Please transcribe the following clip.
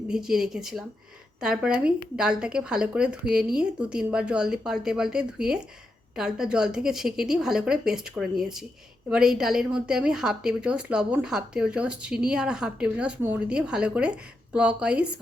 ভিজিয়ে রেখেছিলাম। তারপর আমি ডালটাকে ভালো করে ধুয়ে নিয়ে 2-3 বার জল দিয়ে পাল্টে পাল্টে ধুয়ে ডালটা জল থেকে ছেঁকে নিয়ে ভালো করে পেস্ট করে নিয়েছি। এবার এই ডালের মধ্যে আমি হাফ টেবিল চামচ লবণ, হাফ টেবিল চামচ চিনি আর হাফ টেবিল চামচ মৌরি দিয়ে ভালো করে ক্লকওয়াইজ।